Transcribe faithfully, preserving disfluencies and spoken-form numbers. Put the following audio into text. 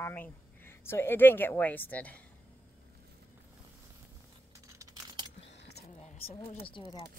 I mean, so it didn't get wasted. So we'll just do that.